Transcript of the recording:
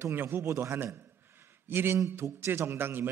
대통령 후보도 하는 1인 독재 정당임을.